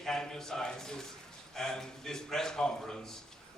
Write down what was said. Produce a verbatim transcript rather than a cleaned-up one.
Academy of Sciences and this press conference.